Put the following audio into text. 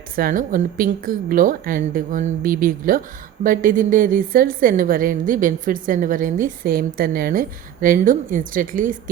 ആണ്. ഒന്ന് pink glow and one BB glow. But ഇതിന്റെ റിസൾട്ട്സ് എന്ന് പറയുന്നത്, ബെനിഫിറ്റ്സ് എന്ന് പറയുന്നത് സെയിം തന്നെയാണ്. രണ്ടും ഇൻസ്റ്റന്റ്ലി.